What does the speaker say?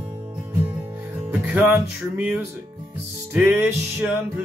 The country music station.